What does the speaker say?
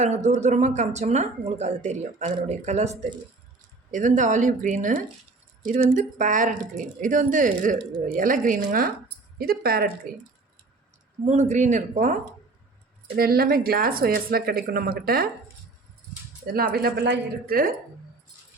பாருங்க, தூர தூரமாக காமிச்சோம்னா உங்களுக்கு அது தெரியும், அதனுடைய கலர்ஸ் தெரியும். இது வந்து ஆலிவ் க்ரீனு, இது வந்து பேரட் க்ரீன், இது வந்து இலை க்ரீனுங்க, இது பேரட் க்ரீன். மூணு க்ரீன் இருக்கும். இது எல்லாமே கிளாஸ் ஒயர்ஸில் கிடைக்கும் நம்மக்கிட்ட. இதெல்லாம் அவைலபிளாக இருக்குது.